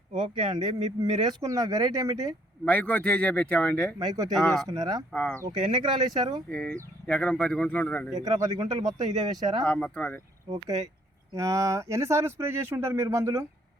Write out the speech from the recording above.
Okay అండి. మీరు వేసుకున్న వెరైటీ ఏమిటి? మైకో తేజ పెట్టామండి. మైకో తేజ వేసుకున్నారా? ఓకే, ఎన్ని ఎకరాలు వేశారు? ఈ ఎకరం 10 గుంటలు ఉంటుందండి. ఎకరా 10 గుంటలు మొత్తం ఇదే వేశారా? మొత్తం అదే. ఓకే, ఎన్నిసార్లు స్ప్రే చేసి ఉంటారు మీరు మందులు?